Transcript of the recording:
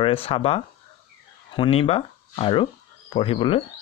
চাবা, শুনিবা আৰু পঢ়িবলৈ।